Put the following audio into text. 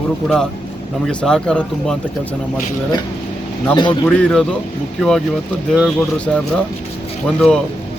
ಅವರು ಕೂಡ ನಮಗೆ ಸಹಕಾರ ತುಂಬ ಅಂತ ಕೆಲಸನ ಮಾಡ್ತಿದ್ದಾರೆ. ನಮ್ಮ ಗುರಿ ಇರೋದು ಮುಖ್ಯವಾಗಿ ಇವತ್ತು ದೇವೇಗೌಡರು ಸಾಹೇಬರ ಒಂದು.